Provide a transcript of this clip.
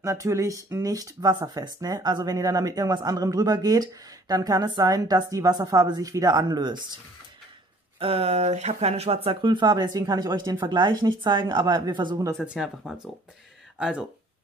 Natürlich nicht wasserfest, ne? Also wenn ihr dann damit irgendwas anderem drüber geht, dann kann es sein, dass die Wasserfarbe sich wieder anlöst. Ich habe keine schwarze Acrylfarbe, deswegen kann ich euch den Vergleich nicht zeigen, aber wir versuchen das jetzt hier einfach mal so. Also,